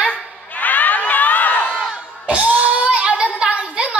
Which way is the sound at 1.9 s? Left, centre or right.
Right.